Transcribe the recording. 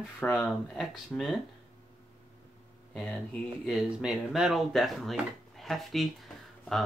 From X-Men. And he is made of metal, definitely hefty.